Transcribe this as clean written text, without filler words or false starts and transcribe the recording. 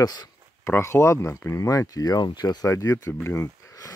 Сейчас прохладно, понимаете, я он сейчас одет, и, блин,